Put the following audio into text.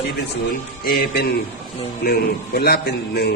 B เป็น0 A เป็น1ผลลัพธ์เป็น1